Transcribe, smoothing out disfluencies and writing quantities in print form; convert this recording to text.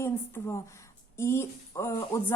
І от.